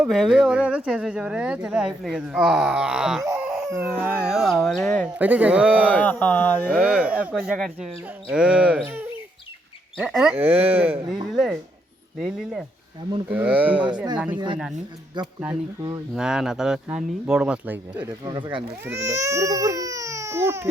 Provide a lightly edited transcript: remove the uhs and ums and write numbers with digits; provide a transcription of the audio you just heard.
ভেবে ওরে আরে শেষ হয়ে যাবে রে, ছেলে হাইপ লেগে যাবে। বাবা রে। ওই তো যাই। আরে কলজা কাটছে। লিলে লিলে। এমন কোন নানি কই? নানি, নানি কই? না না, তাহলে নানি। বড় মাছ লাগবে। এটা তোমার কাছে কানবে ছেলেপেলে।